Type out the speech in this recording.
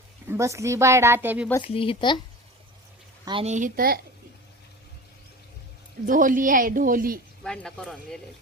बसली बायडा आत्या बी बसली इथं आणि इथं ढोली आहे, ढोली. भांडणं करून गेले.